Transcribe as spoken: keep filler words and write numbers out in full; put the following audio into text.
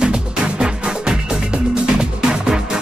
(no speech)